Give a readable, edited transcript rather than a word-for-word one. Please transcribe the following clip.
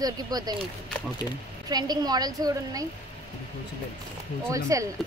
దొరికిపోతాయి మీకు. Okay. Trending models కూడా ఉన్నాయి. హోల్సేల్.